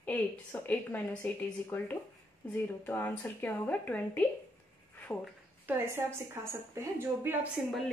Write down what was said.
8। So 8 minus 8 is equal to 0। तो answer क्या होगा? 24। तो ऐसे आप सिखा सकते हैं। जो भी आप सिंबल।